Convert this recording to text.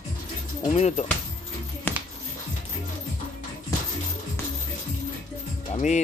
Un minuto. Camila.